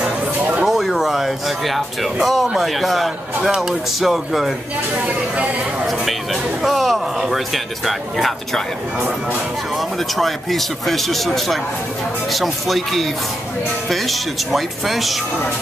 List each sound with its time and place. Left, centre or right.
0.4 s a sound: right
0.7 s music: centre
2.4 s speech: centre
6.6 s speech: centre
9.8 s speech: centre